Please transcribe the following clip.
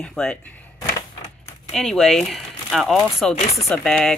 But anyway, this is a bag.